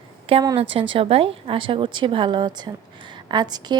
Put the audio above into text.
কেমন আছেন সবাই? আশা করছি ভালো আছেন। আজকে